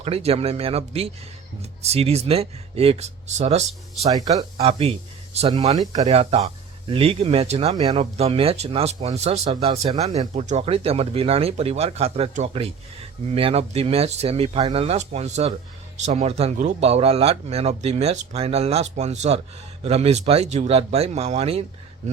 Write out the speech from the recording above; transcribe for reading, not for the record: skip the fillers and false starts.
જેમણે man of the સિરીઝને એક સરસ સાયકલ આપી સન્માનિત કર્યા હતા. લીગ મેચના man of the મેચના સ્પોન્સર સરદાર સેના, નેનપુર ચોકડી તેમજ વેલાણી પરિવાર, ખાત્રજ ચોકડી. Man of the match સેમીફાઇનલના sponsor સમર્થન group, Bawra Lat. Man of the match ફાઇનલના sponsor Rameshbhai Jivrajbhai Mavani.